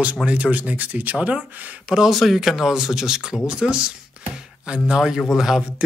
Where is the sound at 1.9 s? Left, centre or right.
Centre.